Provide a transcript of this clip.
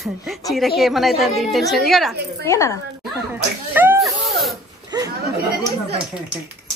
చీరకి ఏమైనా అవుతుంది టెన్షన్. ఇక.